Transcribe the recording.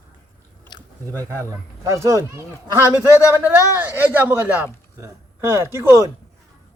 এই যে ভাই খাইলাম। খাইছুন? হ্যাঁ, আমি থয়ে দেবেন রে, এই যে আমি খাইলাম। হ্যাঁ, কি কোন?